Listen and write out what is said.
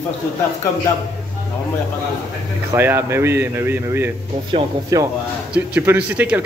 Fasse le taf comme d'hab. Normalement, il n'y a pas de raison. Incroyable, mais oui, mais oui, mais oui. Confiant, confiant. Ouais. Tu peux nous citer quelques